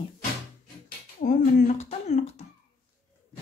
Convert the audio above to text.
ومن نقطة لنقطة.